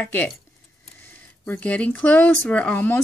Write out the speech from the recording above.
We're getting close. We're almost.